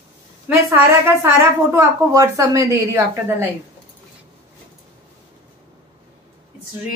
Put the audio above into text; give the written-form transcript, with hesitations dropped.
मैं सारा का सारा फोटो आपको व्हाट्सएप में दे रही हूँ after the live. It's.